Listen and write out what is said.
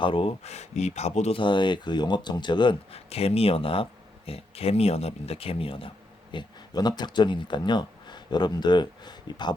바로 이 바보도사의 그 영업 정책은 개미연합, 예, 개미연합입니다. 개미연합. 예, 연합작전이니까요. 여러분들 이